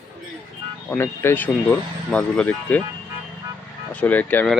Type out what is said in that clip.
অনেকটাই সুন্দর মাছগুলো দেখতে। আসলে ক্যামেরা।